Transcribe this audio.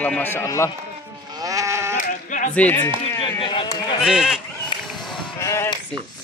ما شاء الله. زيد زيد زيد زيد.